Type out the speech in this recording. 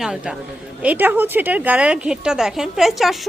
এটা হচ্ছে এটার গাড়ার ঘেরটা দেখেন, প্রায় 400।